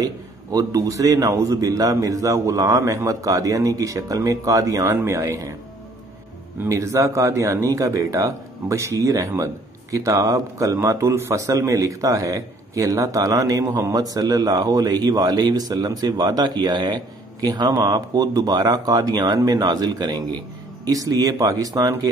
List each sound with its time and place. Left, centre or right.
0.0 s speech: right
6.7 s a man's voice: right